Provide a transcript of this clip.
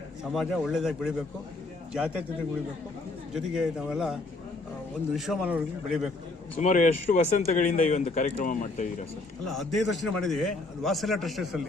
ಸಮಾಜ ಒಳ್ಳೆಯದಾಗಿ ಬೆಳಿಬೇಕು, ಜಾತ್ಯತೀತವಾಗಿ ಬೆಳಿಬೇಕು, ಜೊತೆಗೆ ನಾವೆಲ್ಲ ಒಂದು ವಿಶ್ವಮಾನವರಿಗೆ ಬೆಳಿಬೇಕು. ಸುಮಾರು ಎಷ್ಟು ವಸಂತಗಳಿಂದ ಈ ಒಂದು ಕಾರ್ಯಕ್ರಮ ಮಾಡ್ತಾ ಇದ್ದೀರಾ ಸರ್? ಅಲ್ಲ, 15 ವರ್ಷ ಮಾಡಿದ್ದೀವಿ. ಅದು ವಾತ್ಸಲ್ಯ ಟ್ರಸ್ಟಲ್ಲಿ.